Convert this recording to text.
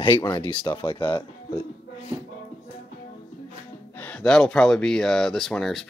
I hate when I do stuff like that, but that'll probably be this winter's